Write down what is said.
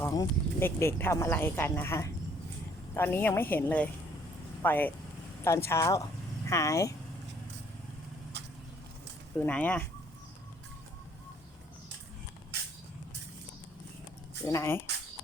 ของเด็กๆทำอะไรกันนะคะ ตอนนี้ยังไม่เห็นเลย ปล่อยตอนเช้าหาย อยู่ไหนอะอยู่ไหน?